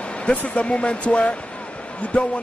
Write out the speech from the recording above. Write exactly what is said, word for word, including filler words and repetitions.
This is the moment where you don't want.